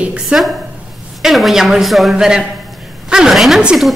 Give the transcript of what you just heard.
X e lo vogliamo risolvere. Allora, innanzitutto